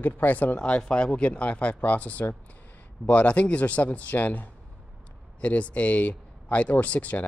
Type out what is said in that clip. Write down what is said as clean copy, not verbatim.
Good price on an i5. We'll get an i5 processor, but I think these are 7th gen. It is a or 6th gen.